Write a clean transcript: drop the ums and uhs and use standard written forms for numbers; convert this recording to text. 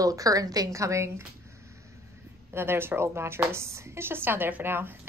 Little curtain thing coming. And then there's her old mattress. It's just down there for now.